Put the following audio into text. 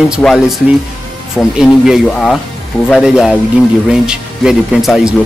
Print wirelessly from anywhere you are, provided you are within the range where the printer is located.